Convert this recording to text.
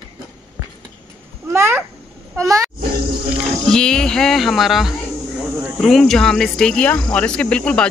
ये है हमारा रूम जहां हमने स्टे किया और इसके बिल्कुल बाजू।